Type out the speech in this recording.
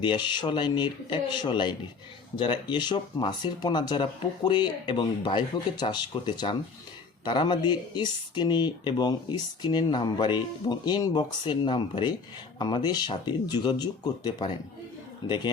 150 লাইনের, 100 লাইনের। যারা এসব মাছের পোনা যারা পুকুরে এবং বাইফোকে চাষ করতে চান, তারা আমাদের স্ক্রিনে এবং স্ক্রিনের নাম্বারে এবং ইনবক্সের নাম্বারে আমাদের সাথে যোগাযোগ করতে পারেন। দেখেন।